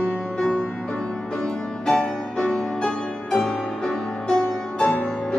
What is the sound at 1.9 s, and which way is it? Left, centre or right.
Music, centre.